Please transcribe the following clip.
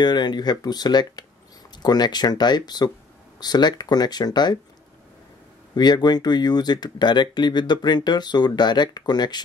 And you have to select connection type. So select connection type. We are going to use it directly with the printer, so direct connection.